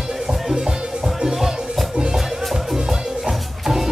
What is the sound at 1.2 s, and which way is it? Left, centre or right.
Music, centre.